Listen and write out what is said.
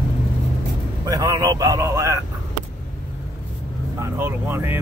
Well, I don't know about all that. I'd hold it one hand.